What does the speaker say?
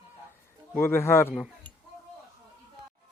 Буде гарно.